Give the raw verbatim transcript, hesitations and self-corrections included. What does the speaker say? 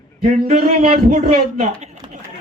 Tender ಮಾಡಿಸ್ಬಿಟ್ರು ಅದನ್ನ.